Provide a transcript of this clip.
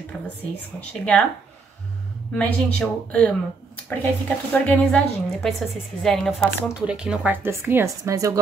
Pra vocês quando chegar. Mas, gente, eu amo, porque aí fica tudo organizadinho. Depois, se vocês quiserem, eu faço um tour aqui no quarto das crianças, mas eu